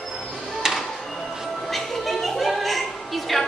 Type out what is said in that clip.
He's dropped.